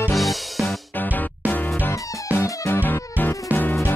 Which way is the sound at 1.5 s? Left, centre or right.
Left.